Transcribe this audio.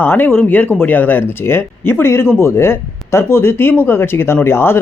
அனைவரும் ஏற்கும்படியாக தான் இருந்துச்சு. இப்படி இருக்கும்போது தற்போது திமுக கட்சிக்கு தன்னுடைய ஆதரவு